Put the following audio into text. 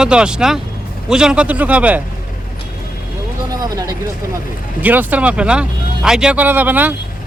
10 না? ওজন কতটুকু হবে? গৃহস্থের মাপে না? আইডিয়া করা যাবে না?